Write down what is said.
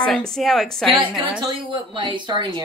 See how exciting that was? Can I tell you what my starting